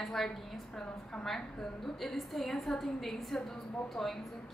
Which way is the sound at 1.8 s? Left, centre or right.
Centre.